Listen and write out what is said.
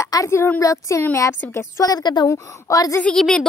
आरती Rohan blog channel में आप सबका स्वागत करता हूँ। और जैसे कि मैं।